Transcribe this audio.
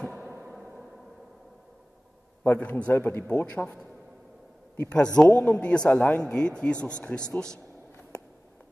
Weil wir haben selber die Botschaft, die Person, um die es allein geht, Jesus Christus.